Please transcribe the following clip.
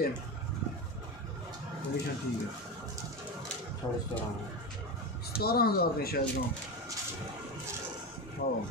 Condition ठीक है। 17,500। 17,000 में शायद। हाँ।